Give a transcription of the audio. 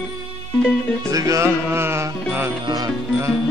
စကား။